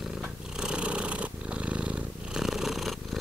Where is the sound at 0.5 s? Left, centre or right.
Centre.